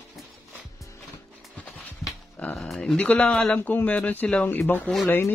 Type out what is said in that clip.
Hindi ko lang alam kung meron silang ibang kulay.